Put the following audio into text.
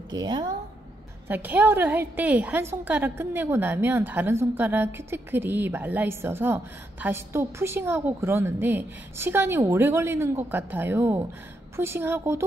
볼게요. 자, care를 할 때 한 손가락 끝내고 나면 다른 손가락 큐티클이 말라 있어서 다시 또 pushing하고 그러는데 시간이 오래 걸리는 것 같아요. Pushing하고도.